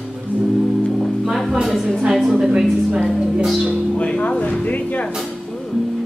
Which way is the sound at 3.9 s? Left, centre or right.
Left.